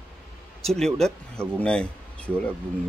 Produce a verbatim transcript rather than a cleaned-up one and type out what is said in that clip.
Chất liệu đất ở vùng này chủ yếu là vùng.